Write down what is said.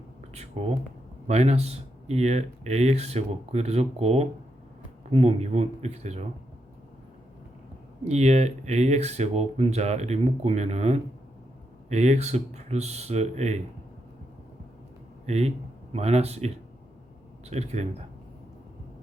붙이고 마이너스 e의 ax 제곱 그대로 적고 분모 미분 이렇게 되죠. e의 ax 제곱 분자 이렇게 묶으면은 ax 플러스 a a 마이너스 1. 자, 이렇게 됩니다.